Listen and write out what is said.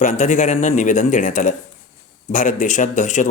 प्रांताधिकाऱ्यांना निवेदन देण्यात आलं. भारत देशात दहशत.